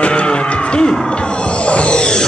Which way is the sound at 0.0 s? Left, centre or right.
Left.